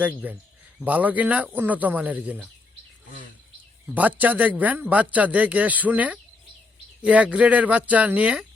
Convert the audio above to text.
দেখবেন ভালো কিনা, উন্নত মানের কিনা। বাচ্চা দেখবেন, বাচ্চা দেখে শুনে এক গ্রেডের বাচ্চা নিয়ে।